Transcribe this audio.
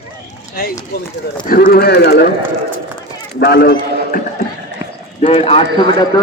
শুরু হয়ে গেল বালক 800 মিটার।